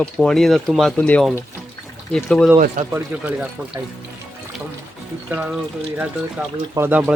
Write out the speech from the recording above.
પાણી નહોતું મારતું નેવામાં, એટલો બધો વરસાદ પડી ગયો ઘડી રાતમાં. કાંઈ આમ શૂટ કરવાનો તો ઈરાદો કે આ બધું પડદા.